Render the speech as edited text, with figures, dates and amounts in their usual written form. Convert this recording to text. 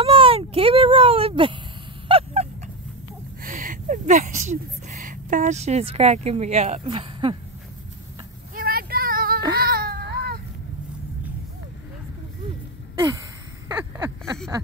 Come on, keep it rolling. Bastion is cracking me up. Here I go.